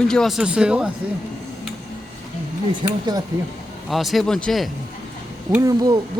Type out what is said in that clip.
언제 왔었어요? 세 번 왔어요. 이게 세 번째 같아요. 아, 세 번째. 오늘 뭐.